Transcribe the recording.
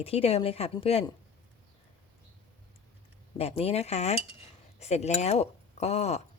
ที่เดิมเลยค่ะเพื่อนๆ แบบนี้นะคะ เสร็จแล้วก็